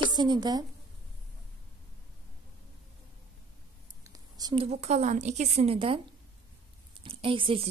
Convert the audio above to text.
İkisini de şimdi bu kalan ikisini de eksilteceğim.